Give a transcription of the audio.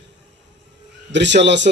दृश्याला असं.